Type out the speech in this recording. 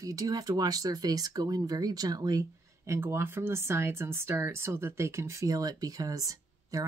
If you do have to wash their face, go in very gently and go off from the sides and start so that they can feel it, because they're